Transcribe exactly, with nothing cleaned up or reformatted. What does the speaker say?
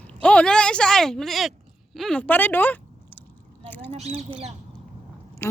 Oh, dala isa ay, maliit. Hmm, nagparid oh. Naghanap na sila.